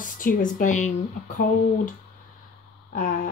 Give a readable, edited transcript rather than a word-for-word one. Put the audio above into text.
To you as being a cold,